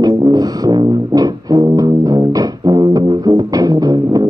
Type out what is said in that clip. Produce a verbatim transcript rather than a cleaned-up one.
(no speech)